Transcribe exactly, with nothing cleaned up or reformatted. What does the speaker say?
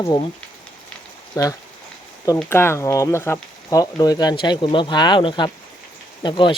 ผม นะ ต้นกล้าหอมนะครับ เพราะโดยการใช้ขุยมะพร้าวนะครับ แล้วก็